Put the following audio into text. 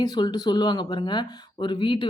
சொல்லிட்டு சொல்லுவாங்க பாருங்கள். ஒரு வீட்டு.